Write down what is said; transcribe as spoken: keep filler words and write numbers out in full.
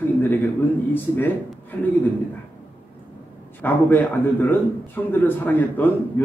상인들에게 은 이십에 팔리게 됩니다. 야곱의 아들들은 형들을 사랑했던